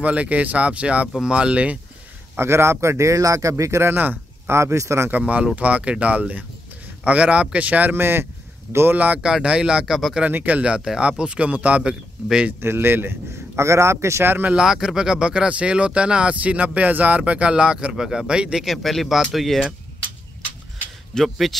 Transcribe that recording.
वाले के हिसाब से आप माल लें। अगर आपका 1.5 लाख का बिक रहा है ना, आप इस तरह का माल उठा के डाल दें। अगर आपके शहर में 2 लाख का, 2.5 लाख का बकरा निकल जाता है, आप उसके मुताबिक बेच ले लें। अगर आपके शहर में लाख रुपए का बकरा सेल होता है ना, 80-90 हज़ार रुपये का, लाख रुपए का, भाई देखें, पहली बात तो ये है जो पिछ।